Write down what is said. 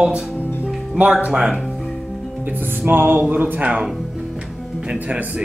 Markland. It's a small little town in Tennessee.